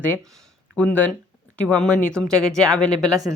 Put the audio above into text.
कुंदन किंवा मणी तुमच्याकडे जे अवेलेबल असेल.